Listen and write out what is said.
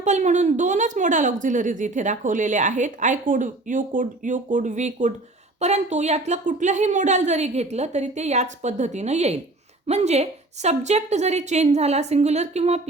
म्हणून दोनच modal auxiliaries इथे दाखवलेले आहेत, I could, you could, you could, we could. परंतु यातलं कुठलंही मोडाल जरी घेतलं तरी ते याच पद्धतीनं येईल. म्हणजे सब्जेक्ट जरी चेंज झाला, सिंग्युलर किंवा.